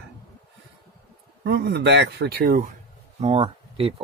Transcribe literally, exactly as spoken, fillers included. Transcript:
Room in the back for two more people.